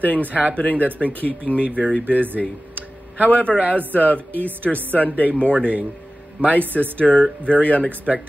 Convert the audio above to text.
Things happening that's been keeping me very busy. However, as of Easter Sunday morning, my sister very unexpectedly